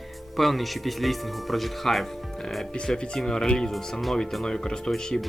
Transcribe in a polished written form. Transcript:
Впевнений, що після лістингу Project Hive, після офіційного релізу все нові та нові користувачі.